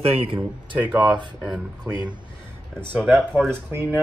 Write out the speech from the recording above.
Thing you can take off and clean. And so that part is clean now.